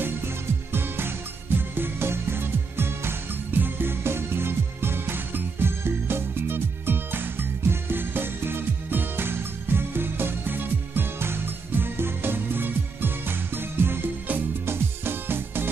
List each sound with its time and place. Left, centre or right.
0.0 s music: right